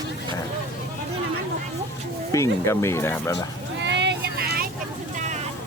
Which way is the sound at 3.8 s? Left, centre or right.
Right.